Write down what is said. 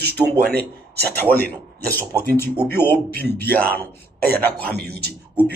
Stonebwoy ne Shatta Wale no yɛ support. Nti obi a ɔwɔ Bhim biara no ɛyɛ da Kuami Eugene obi.